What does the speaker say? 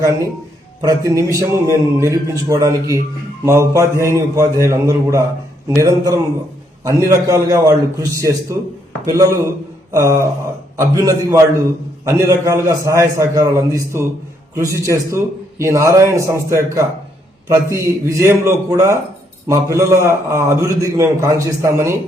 ప్రతి నిమిషము మేము నిరూపించుకోవడానికి మా ఉపాధ్యాయుని ఉపాధ్యాయులు అందరూ కూడా నిరంతరం అన్ని రకాలుగా వాళ్ళు కృషి చేస్తూ పిల్లలు అభ్యున్నతికి వాళ్ళు అన్ని రకాలుగా సహాయ సహకారాలు అందిస్తూ కృషి చేస్తూ ఈ నారాయణ సంస్థ యొక్క ప్రతి విజయంలో కూడా మా పిల్లల అభివృద్ధికి మేము కాంక్షిస్తామని.